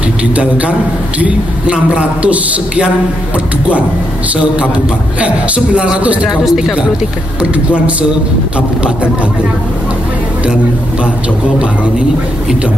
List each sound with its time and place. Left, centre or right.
0.4 s a man's voice: right
6.2 s speech: centre
8.5 s a man's voice: right